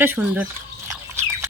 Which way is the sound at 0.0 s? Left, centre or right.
Centre.